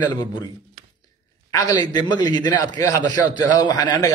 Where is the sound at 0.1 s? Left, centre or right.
Centre.